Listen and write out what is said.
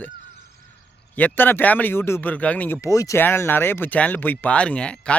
எத்தனை family YouTube இருக்காங்க. நீங்கள் போய் சேனல் நிறைய போய் சேனல் போய் பாருங்கள்.